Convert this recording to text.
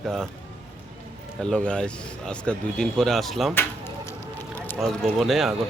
Hello guys, আজকে 2 দিন পরে আসলাম হজ ভবনে। আগর।